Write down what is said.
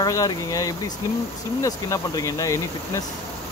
அழகாக இருக்கீங்க. எப்படி ஸ்லிம்னஸ்க்கு என்ன பண்ணுறீங்க? என்ன எனி ஃபிட்னஸ்?